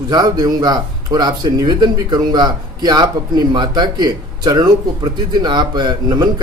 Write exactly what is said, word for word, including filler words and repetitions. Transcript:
सुझाव दूंगा और आपसे निवेदन भी करूंगा कि आप अपनी माता के चरणों को प्रतिदिन आप नमन।